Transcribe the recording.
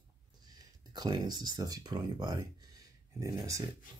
To cleanse the stuff you put on your body. And then that's it.